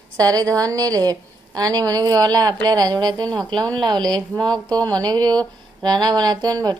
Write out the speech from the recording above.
सारे धन नेले आणि मणिग्रीवाला आपल्या राजवाड्यातून हकलवून लावले. मग तो मणिग्रीव रानावनातून.